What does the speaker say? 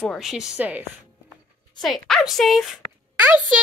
For she's safe. Say, I'm safe. I'm safe.